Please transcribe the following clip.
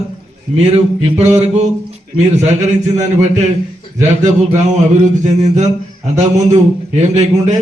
మీరు ఇప్పటి వరకు మీరు సహకరించిన దాన్ని బట్టే జాబితాపూర్ గ్రామం అభివృద్ధి చెందింది సార్. అంతకుముందు ఏం లేకుండే.